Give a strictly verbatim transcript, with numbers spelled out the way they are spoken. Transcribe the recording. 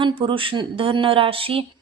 पुरुष धनराशी.